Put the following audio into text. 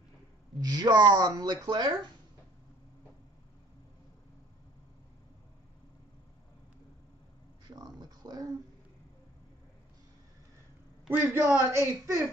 John LeClair. John LeClair. We've got a